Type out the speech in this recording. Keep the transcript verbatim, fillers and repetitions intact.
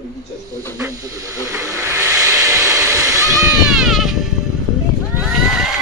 Widzicie,